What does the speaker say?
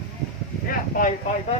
เนี่ยปล่อยไป